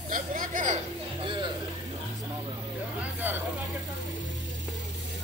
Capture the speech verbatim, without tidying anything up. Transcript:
That's what I got. Yeah. That's what I got.